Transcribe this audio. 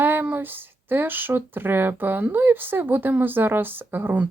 Те, що треба. Ну і все, будемо зараз ґрунт.